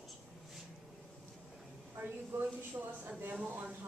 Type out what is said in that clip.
Are you going to show us a demo on how